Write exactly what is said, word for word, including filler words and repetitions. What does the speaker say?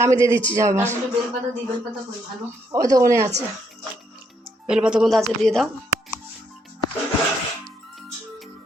আমি দিয়ে দিচ্ছি, যাও এবার। বেলপাতা দিই, বেলপাতা কই ভালো? ওই তো ওখানে আছে, বেলপাতার মধ্যে আছে, দিয়ে দাও।